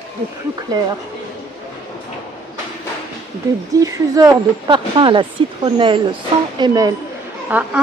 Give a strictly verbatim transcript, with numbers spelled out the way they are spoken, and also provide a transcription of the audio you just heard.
Des plus clairs. Des diffuseurs de parfum à la citronnelle cent millilitres à